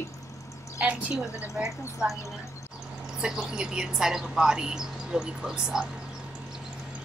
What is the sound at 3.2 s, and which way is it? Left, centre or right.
A woman's voice, centre.